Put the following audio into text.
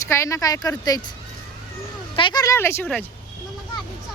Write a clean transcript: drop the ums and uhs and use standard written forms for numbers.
काय ना काय करतेच. काय करायला लागलाय शिवराज?